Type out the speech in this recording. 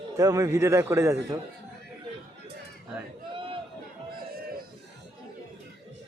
তো মুই ভিডিওটা করে যাচ্ছি তো। হ্যাঁ।